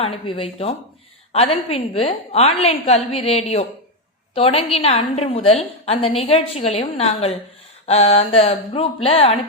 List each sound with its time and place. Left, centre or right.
0.0 s a woman's voice: left
1.7 s a woman's voice: left